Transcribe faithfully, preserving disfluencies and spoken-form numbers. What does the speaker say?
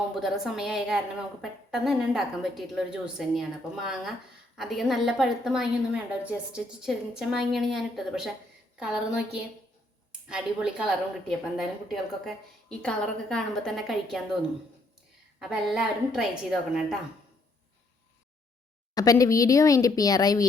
നോമ്പുതുറ സമയമായ കാരണം നമുക്ക് പെട്ടെന്ന് തന്നെ ഉണ്ടാക്കാൻ പറ്റിയിട്ടുള്ളൊരു ജ്യൂസ് തന്നെയാണ്. അപ്പോൾ മാങ്ങ അധികം നല്ല പഴുത്ത മാങ്ങയൊന്നും വേണ്ട, ഒരു ജസ്റ്റ് ചെറിയ മാങ്ങയാണ് ഞാൻ ഇട്ടത്. പക്ഷേ കളർ നോക്കിയേ, അടിപൊളി കളറും കിട്ടി. അപ്പോൾ എന്തായാലും കുട്ടികൾക്കൊക്കെ ഈ കളറൊക്കെ കാണുമ്പോൾ തന്നെ കഴിക്കാൻ തോന്നും. അപ്പോൾ എല്ലാവരും ട്രൈ ചെയ്ത് നോക്കണം കേട്ടോ. അപ്പോൾ എന്റെ video wind up ചെയ്യാറായി.